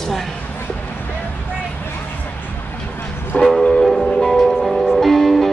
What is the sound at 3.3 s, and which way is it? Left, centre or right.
Train, left.